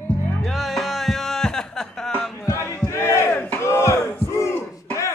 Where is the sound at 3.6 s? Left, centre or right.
Left.